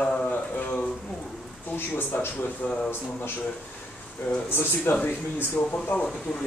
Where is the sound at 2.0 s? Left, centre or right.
Left.